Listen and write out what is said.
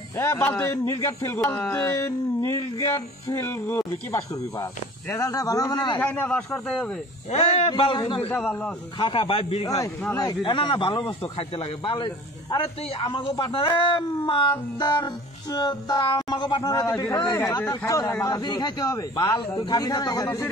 এ বাল, তুই নির্গাত ফেল করবি, তুই নির্গাত ফেল করবি কি পাস করবি বাল? রেজাল্টটা ভালো হবে না? খাই না, পাস করতে হবে। এ বাল, রেজাল্টটা ভালো আছে। খা খা ভাই, বিড়ি খা। না না, ভালো বস্তু খাইতে লাগে বাল। আরে তুই আমাকে পার্টনার, এ মাদার চোদা, আমাকে পার্টনার বিড়ি খাইতে হবে। বাল, তুই খাবি না তখন।